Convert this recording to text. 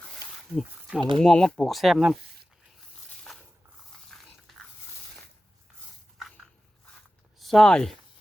เอามะม่วงมาปลูกแซมนำ ทราย